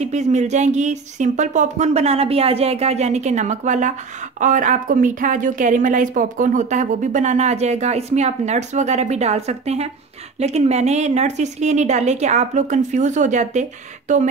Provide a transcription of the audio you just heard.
Recipes मिल जाएंगी। Simple popcorn बनाना भी आ जाएगा, यानी कि नमक वाला, और आपको मीठा जो कैरेमलाइज पॉपकॉर्न होता है वो भी बनाना आ जाएगा। इसमें आप नट्स वगैरह भी डाल सकते हैं, लेकिन मैंने नट्स इसलिए नहीं डाले कि आप लोग कंफ्यूज हो जाते, तो।